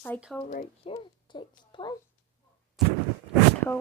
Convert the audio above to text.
Like how right here it takes place. Like how.